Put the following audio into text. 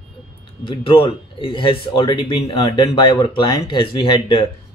Withdrawal has already been done by our client, as we had